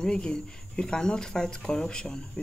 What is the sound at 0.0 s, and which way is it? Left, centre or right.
Speech, centre.